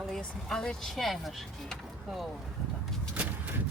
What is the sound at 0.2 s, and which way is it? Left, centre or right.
Speech, centre.